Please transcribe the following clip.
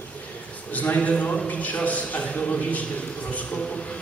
Знайдено під час археологічних розкопок.